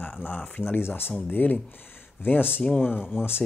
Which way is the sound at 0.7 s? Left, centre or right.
Left.